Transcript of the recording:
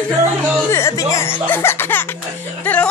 Ate. Pero.